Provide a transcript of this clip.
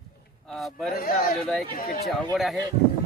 बरेचदा आलेलो आहे, क्रिकेटची आवड आहे.